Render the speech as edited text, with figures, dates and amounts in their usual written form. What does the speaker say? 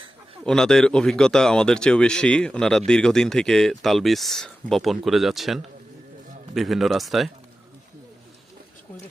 ওনাদের অভিজ্ঞতা আমাদের চেয়েও বেশি। ওনারা দীর্ঘদিন থেকে তালবীজ বপন করে যাচ্ছেন বিভিন্ন রাস্তায়।